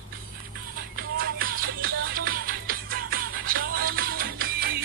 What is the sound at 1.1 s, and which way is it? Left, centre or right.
Music, right.